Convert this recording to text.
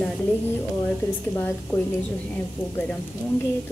डालेगी और फिर उसके बाद कोयले जो हैं वो गर्म होंगे। तो।